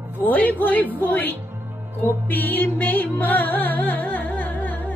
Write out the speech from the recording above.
Voi, voi, voi, copiii mei, măi.